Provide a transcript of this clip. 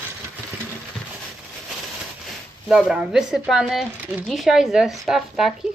Dobra, wysypany i dzisiaj zestaw takich.